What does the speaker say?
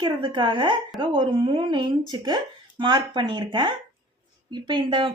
வைக்கிறதுக்காக ஒரு 3 இன்ச்சுக்கு மார்க் பண்ணியிருக்கேன். இப்போ இந்த